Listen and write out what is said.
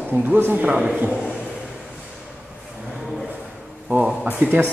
Tem duas entradas aqui. Ó, aqui tem a